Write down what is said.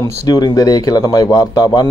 During the day කියලා තමයි වාර්තා වන්නේ.